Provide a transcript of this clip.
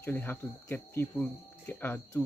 Actually have to get people to.